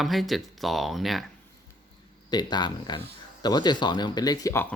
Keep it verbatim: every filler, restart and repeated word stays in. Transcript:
ำให้เจ็ดสองเนี่ย เตะตาเหมือนกัน แต่ว่าเจ็ดสองเนี่ยมันเป็นเลขที่ออก